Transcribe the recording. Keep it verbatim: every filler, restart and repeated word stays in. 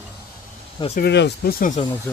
Där ser vi rälsbussen sen också.